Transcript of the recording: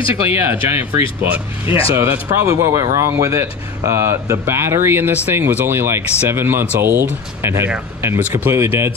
Basically, yeah, a giant freeze plug. Yeah. So that's probably what went wrong with it. The battery in this thing was only like 7 months old and was completely dead.